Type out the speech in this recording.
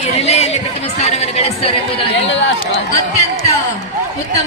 ರಿಲೆಯಲ್ಲಿ ಪ್ರಥಮ ಸ್ಥಾನವನ್ನು ಗಳಿಸ್ತಾರೆ ಎಂಬುದಾಗಿ. ಅತ್ಯಂತ ಉತ್ತಮ.